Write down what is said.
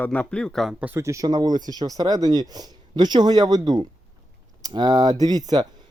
Одна плівка, по суті, що на вулиці, що всередині. До чого я веду? Дивіться.